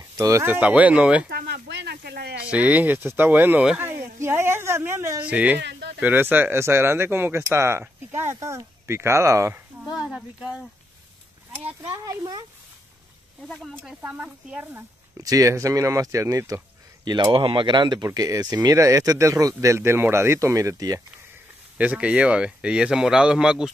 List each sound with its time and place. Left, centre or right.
0.2 s speech: right
0.5 s speech: centre
2.5 s speech: centre
3.7 s a sound: right
5.2 s speech: centre; by 9.6 s right
9.9 s speech: centre
11.5 s speech: right
12.0 s speech: right
13.5 s speech: centre
14.0 s speech: centre
15.1 s speech: right
17.0 s speech: right
18.0 s speech: right
21.7 s speech: centre